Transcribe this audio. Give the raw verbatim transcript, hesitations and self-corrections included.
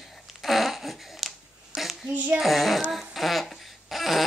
Girafe.